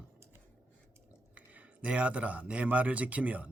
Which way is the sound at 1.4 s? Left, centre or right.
Right.